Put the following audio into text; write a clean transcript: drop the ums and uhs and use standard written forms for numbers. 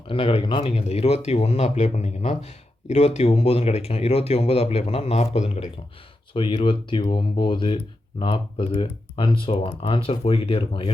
என்ன கிடைக்கும்னா, நீங்கள் இந்த 21 அப்ளை பண்ணிங்கன்னா 29ன்னு கிடைக்கும். 29 அப்ளை பண்ணால் 40ன்னு கிடைக்கும். So 29, 40 and so on. Answer போய்கிட்டே இருக்கும்.